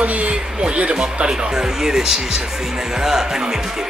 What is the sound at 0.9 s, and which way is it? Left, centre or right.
Speech, right.